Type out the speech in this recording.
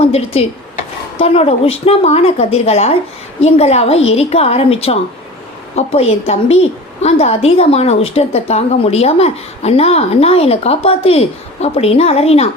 வந்துடுத்து. தன்னோட உஷ்ணமான கதிர்களால் எங்களை அவன் எரிக்க ஆரம்பித்தான். அப்போ என் தம்பி அந்த அதீதமான உஷ்ணத்தை தாங்க முடியாமல், அண்ணா அண்ணா என்னை காப்பாற்று அப்படின்னு அலறினான்.